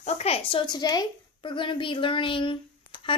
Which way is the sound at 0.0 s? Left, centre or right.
Left.